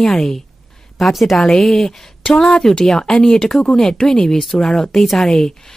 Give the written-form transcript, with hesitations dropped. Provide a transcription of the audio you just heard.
ရတယ်။ဘာဖြစ်တာလဲ။ထွန်းလာပြူတယောက်အန်ဒီတခုခုနဲ့တွေ့နေပြီဆိုတာတော့သိကြတယ်။